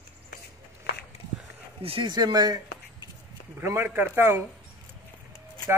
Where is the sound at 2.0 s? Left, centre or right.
Right.